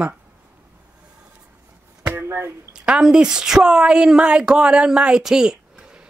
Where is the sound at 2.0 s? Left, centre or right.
Right.